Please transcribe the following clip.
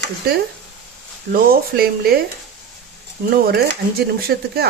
விட்டு லோ ஃப்ளேம்லேயே இன்னும் ஒரு 5 நிமிஷத்துக்கு.